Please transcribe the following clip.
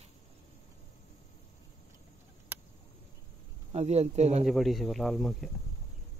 అది అంతే. మంచి పడేసి లాల్మకి.